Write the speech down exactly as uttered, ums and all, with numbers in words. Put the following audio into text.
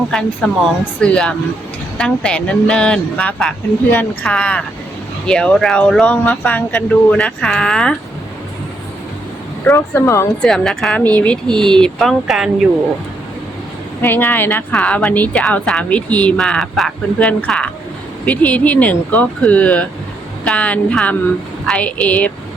กันสมองเสื่อมตั้งแต่เนิ่นๆ มาฝากเพื่อนๆค่ะ เดี๋ยวเราลองมาฟังกันดูนะคะ โรคสมองเสื่อมนะคะ มีวิธีป้องกันอยู่ ง่ายๆนะคะ วันนี้จะเอาสามวิธีมาฝากเพื่อนๆค่ะ วิธีที่หนึ่งก็คือการทำ ไอ เอฟ.